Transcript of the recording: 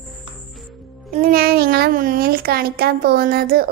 ഇന്ന് ഞാൻ നിങ്ങളെ മുന്നിൽ കാണിക്കാൻ പോകുന്നത്.